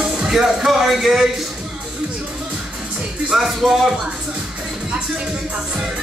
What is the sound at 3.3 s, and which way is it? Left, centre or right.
Speech, centre.